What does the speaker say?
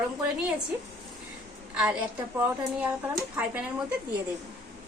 গরম করে নিয়েছি। আর একটা পরোটা নিয়ে এখন আমি ফ্রাই প্যানের মধ্যে দিয়ে দেব।